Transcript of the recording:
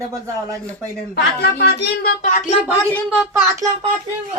Double जावं लागलं पहिल्यांदा. पाचला पाच लिंब, पाचला पाच लिंब, पाचला पाच लिंब.